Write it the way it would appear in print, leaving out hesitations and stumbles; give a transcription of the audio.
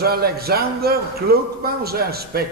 Alexander Klugman.